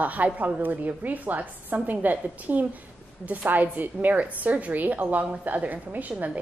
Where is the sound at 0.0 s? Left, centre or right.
Right.